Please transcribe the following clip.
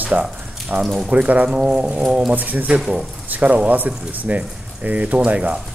た。これからの松木先生と力を合わせてですね、党内が。